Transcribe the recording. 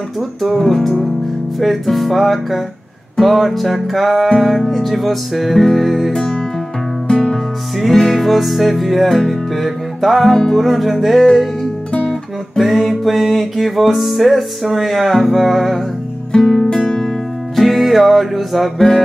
Torto, feito faca, corte a carne de você. Se você vier me perguntar por onde andei, no tempo em que você sonhava, de olhos abertos.